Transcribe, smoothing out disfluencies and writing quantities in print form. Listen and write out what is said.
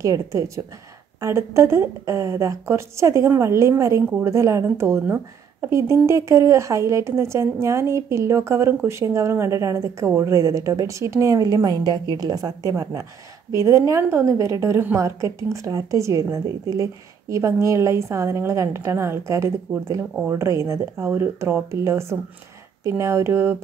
എടുത്തു വെച്ചു. അടുത്തത് ഇതാ കുറച്ചധികം വള്ളിയും വരയും കൂടുതലാണെന്ന് തോന്നുന്നു. അപ്പോൾ ഇതിന്റെയൊക്കെ ഒരു ഹൈലൈറ്റ് എന്ന് വെച്ചാൽ ഞാൻ ഈ പില്ലോ കവറും കുഷ്യൻ കവറും കണ്ടിട്ടാണ് ഇതൊക്കെ ഓർഡർ ചെയ്തത് കേട്ടോ. ബെഡ്ഷീറ്റിനെ ഞാൻ വലിയ മൈൻഡാക്കിയിട്ടില്ല സത്യം പറഞ്ഞാൽ. അപ്പോൾ ഇത് തന്നെയാണെന്ന് തോന്നുന്നു ഇവരുടെ ഒരു മാർക്കറ്റിംഗ് സ്ട്രാറ്റജി വരുന്നത്. ഇതിൽ ഈ ഭംഗിയുള്ള ഈ സാധനങ്ങൾ കണ്ടിട്ടാണ് ആൾക്കാർ ഇത് കൂടുതലും ഓർഡർ ചെയ്യുന്നത്. ആ ഒരു ത്രോ പില്ലോസും പിന്നെ ആ ഒരു